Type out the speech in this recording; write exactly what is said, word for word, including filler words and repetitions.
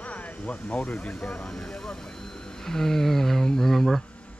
What motor do you have on there? Uh, I don't remember.